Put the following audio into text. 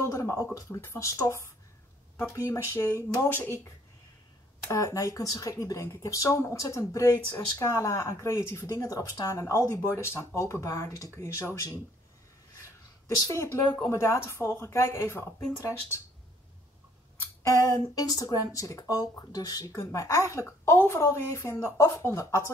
Maar ook op het gebied van stof, papier-maché, mozaïek. Nou, je kunt ze gek niet bedenken. Ik heb zo'n ontzettend breed scala aan creatieve dingen erop staan. En al die borden staan openbaar, dus die kun je zo zien. Dus vind je het leuk om me daar te volgen? Kijk even op Pinterest. En Instagram zit ik ook. Dus je kunt mij eigenlijk overal weer vinden. Of onder